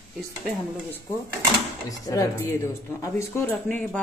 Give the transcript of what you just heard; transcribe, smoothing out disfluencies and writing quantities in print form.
इस पे हम लोग इसको रख दिए दोस्तों। अब इसको रखने के बाद।